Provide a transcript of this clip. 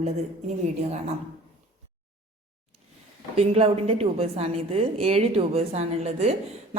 ഉള്ളത്. ഇനി വീഡിയോ കാണാം. പിങ്ക് ക്ലൗഡിന്റെ ട്യൂബേഴ്സാണിത്. 7 ട്യൂബേഴ്സാണുള്ളത്.